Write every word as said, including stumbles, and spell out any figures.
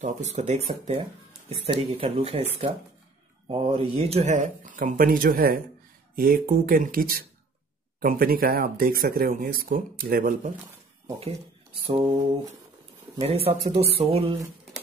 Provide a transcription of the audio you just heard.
तो आप इसको देख सकते हैं, इस तरीके का लुक है इसका। और ये जो है कंपनी जो है ये कुक एंड किच कंपनी का है, आप देख सक रहे होंगे इसको लेबल पर। ओके, सो मेरे हिसाब से तो सोल।